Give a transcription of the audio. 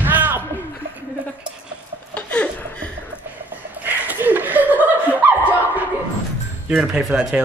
Ow! You're going to pay for that, Taylor.